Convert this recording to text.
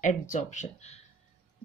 Adsorption.